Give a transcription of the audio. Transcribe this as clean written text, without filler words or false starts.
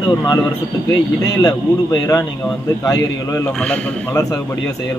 ஒரு 4 வருஷத்துக்கு இடையில ஊடு பயிராக நீங்கள் வந்து காய்கறிகளோ இல்லை மலர் சாகுபடியோ செய்யறது.